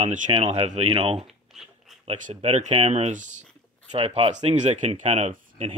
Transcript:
On the channel have, you know, like I said, better cameras, tripods, things that can kind of enhance.